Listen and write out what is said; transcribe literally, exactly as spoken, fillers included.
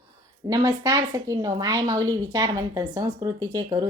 नमस्कार सखींनो, माय माऊली विचार मंथन संस्कृतीचे करू.